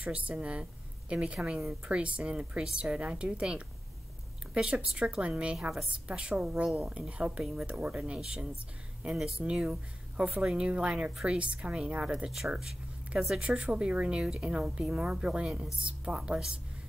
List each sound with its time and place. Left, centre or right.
0.0 s a woman's voice: right
13.4 s speech: centre